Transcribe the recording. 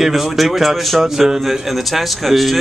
Gave us big tax cuts and the tax cuts.